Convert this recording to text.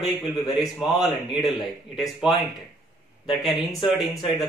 Beak will be very small and needle-like. It is pointed that can insert inside the